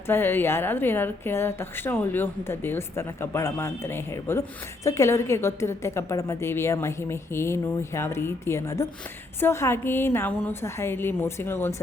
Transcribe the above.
ಅಥವಾ ಯಾರಾದರೂ ಏನಾದರೂ ಕೇಳಿದ ತಕ್ಷಣ ಒಲಿಯುವಂಥ ದೇವಸ್ಥಾನ ಕಬ್ಬಾಳಮ್ಮ ಅಂತಲೇ ಹೇಳ್ಬೋದು. ಸೊ ಕೆಲವರಿಗೆ ಗೊತ್ತಿರುತ್ತೆ ಕಬ್ಬಾಳಮ್ಮ ದೇವಿಯ ಮಹಿಮೆ ಏನು, ಯಾವ ರೀತಿ ಅನ್ನೋದು. ಸೊ ಹಾಗೆಯೇ ನಾವು ಸಹ ಇಲ್ಲಿ 3 ತಿಂಗಳಿಗೆ ಒಂದು.